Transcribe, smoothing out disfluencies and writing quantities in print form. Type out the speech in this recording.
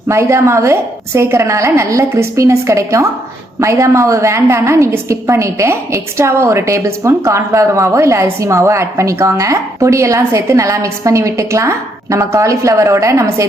மைதா மாவு சேர்க்கறனால நல்ல கிறிஸ்பினஸ் கிடைக்கும். மைதா மாவு வேண்டான்னா நீங்கள் ஸ்கிப் பண்ணிட்டு எக்ஸ்ட்ராவாக ஒரு table spoon cornflour மாவோ இல்லை அரிசி மாவோ ஆட் பண்ணிக்கோங்க. பொடியெல்லாம் சேர்த்து நல்லா மிக்ஸ் பண்ணி விட்டுக்கலாம். நம்ம காலிஃப்ளவரோட நம்ம